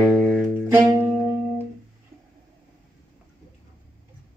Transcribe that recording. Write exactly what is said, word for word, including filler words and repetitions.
(no speech)